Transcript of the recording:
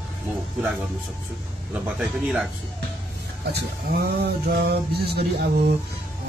म कुरा गर्न सक्छु र बताइ पनि राख्छु। अच्छा, र विशेष गरी अब।